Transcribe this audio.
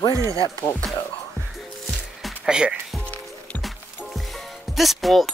Where did that bolt go? Right here. This bolt